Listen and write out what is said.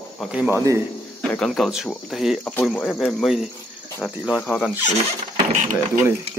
Keimahni kan kal chhuah te hi a pawimawh em em mai a ni tih lai kha kan sawi leh duh a ni.